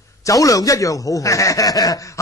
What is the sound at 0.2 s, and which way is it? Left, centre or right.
A man's voice, left.